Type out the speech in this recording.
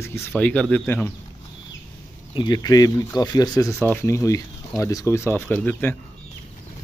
इसकी सफाई कर देते हैं हम। ये ट्रे भी काफ़ी अरसे से साफ़ नहीं हुई, आज इसको भी साफ़ कर देते हैं।